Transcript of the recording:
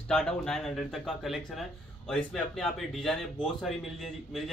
Start है वो 900 तक का कलेक्शन है। और इसमें अपने आप डिजाइन बहुत सारी मिल।